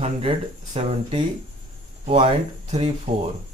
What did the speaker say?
170.34।